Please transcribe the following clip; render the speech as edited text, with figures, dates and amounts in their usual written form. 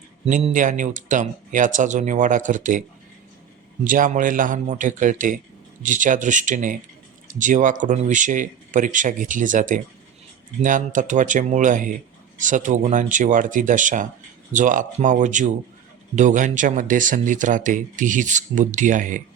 निंद्य आणि उत्तम याचा जो निवाडा करते, ज्यामुळे लहान मोठे कळते, जिच्या दृष्टीने जीवाकडून विषय परीक्षा घेतली जाते, ज्ञानतत्वाचे मूळ आहे. सत्वगुणांची वाढती दशा जो आत्मा व जीव दोघांच्या मध्ये संधीत राहते, ती हीच बुद्धी आहे.